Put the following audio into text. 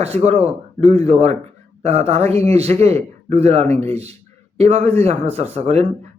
কাজটি করো? Do you do the work? তারা কি ইংরেজি শেখে? Do they learn English? এভাবে যদি আপনারা চর্চা করেন।